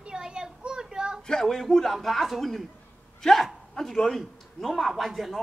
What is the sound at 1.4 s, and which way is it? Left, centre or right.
A man's voice, centre.